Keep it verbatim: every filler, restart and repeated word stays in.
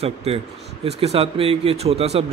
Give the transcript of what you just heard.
सकते हैं। इसके साथ में एक ये छोटा सा।